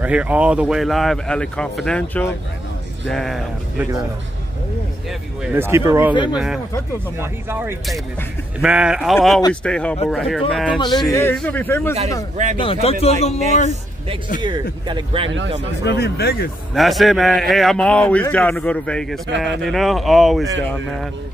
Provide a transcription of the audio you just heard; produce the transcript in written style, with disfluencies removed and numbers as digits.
Right here, all the way live, LA Confidential. Damn, look at that. Everywhere. Let's keep it rolling, man. He's already famous. Man, I'll always stay humble right here, man. Shit. He's gonna be famous. He got his Grammy coming like next year. He got a Grammy coming. He's gonna be in Vegas. That's it, man. Hey, I'm always down to go to Vegas, man. You know, always down, man.